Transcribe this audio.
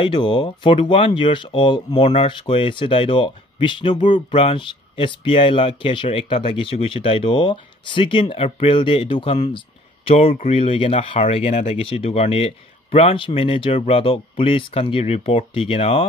Tai toh 41 years old Monarch koi ase, tai toh Bishnupur branch SBI la cashier ekta thakise koise. Tai toh 2nd April te etu khan chor kuri loi kena harai kena thakise. Etu karne branch manager pra toh police khan ke report di kena.